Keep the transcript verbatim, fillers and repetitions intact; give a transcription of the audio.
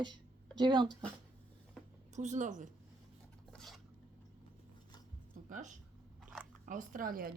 Dziewiątka. Puzzlowy. Pokaż. Australia.